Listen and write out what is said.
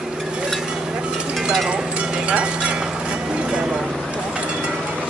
Echt een goede battle, die dingen. Een goede battle.